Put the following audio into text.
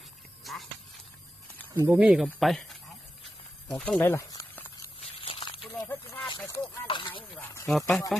มันบ่มีก็ไป ออกทางใดล่ะ ผู้ใดเพิ่นสิพาไปโคกหาดอกไม้อยู่ว่ะ เออ ไป ไป